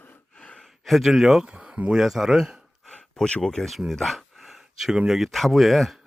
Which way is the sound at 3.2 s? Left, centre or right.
Centre.